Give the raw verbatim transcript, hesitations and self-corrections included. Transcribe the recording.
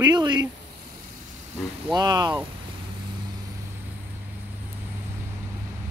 Wheelie. Wow.